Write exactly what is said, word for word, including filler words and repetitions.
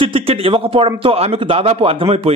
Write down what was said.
Ticket ఇవ్వకపోవడంతో ఆమెకు దాదాపు అర్థమైపోయింది.